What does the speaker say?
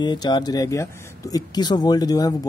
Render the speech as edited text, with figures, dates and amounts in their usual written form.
ये चार्ज रह गया। तो 2100 वोल्ट जो है वो।